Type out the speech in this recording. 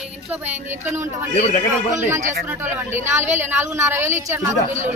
ఇంట్లో పోయింది, ఇంట్లోనే ఉంటామండి. కూలి చేసుకునేటోళ్ళం అండి. 4,000 4,500 ఇచ్చారు మాకు బిల్లు.